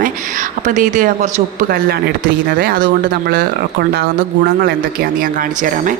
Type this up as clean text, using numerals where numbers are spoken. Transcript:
അപ്പോൾ ഇത് ഞാൻ കുറച്ച് ഉപ്പ് കല്ലാണ് എടുത്തിരിക്കുന്നത്. അതുകൊണ്ട് നമ്മൾക്കുണ്ടാകുന്ന ഗുണങ്ങൾ എന്തൊക്കെയാണെന്ന് ഞാൻ കാണിച്ചു തരാമേ.